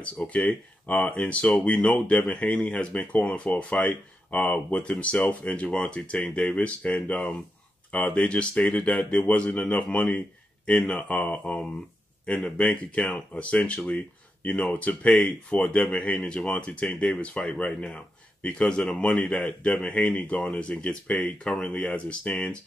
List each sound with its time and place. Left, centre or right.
0.0 s speech: centre